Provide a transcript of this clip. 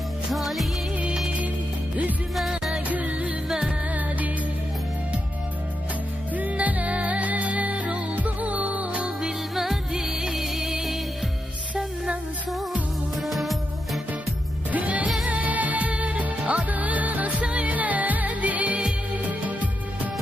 Talihim üzüme gülmedi. Neler oldu bilmedim senden sonra. Güneler adını söyledi.